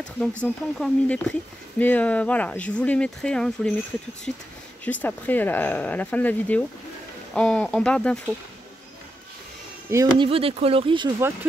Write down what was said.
Donc ils n'ont pas encore mis les prix, mais voilà, je vous les mettrai, hein, je vous les mettrai tout de suite, juste après, à la fin de la vidéo, en barre d'infos. Et au niveau des coloris, je vois que